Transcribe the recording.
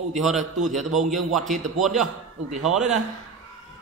ឧទាហរណ៍ទូទាត្បូងយើងវត្តជេតពនចុះឧទាហរណ៍ទេណា។